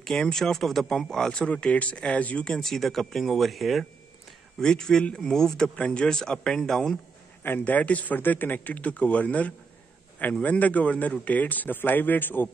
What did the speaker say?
Camshaft of the pump also rotates, as you can see the coupling over here, which will move the plungers up and down, and that is further connected to the governor. And when the governor rotates, the flyweights open.